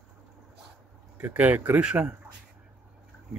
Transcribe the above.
Какая крыша.